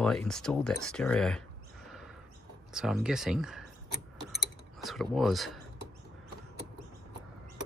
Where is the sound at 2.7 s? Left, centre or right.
Centre.